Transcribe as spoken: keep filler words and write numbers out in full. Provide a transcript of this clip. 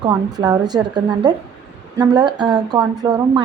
Cornflour ചേർക്കുന്നുണ്ട്. നമ്മൾ കോൺഫ്ലവറും.